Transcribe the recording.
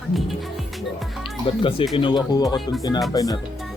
Ba't kasi kinuha-kuha ko itong tinapay na to?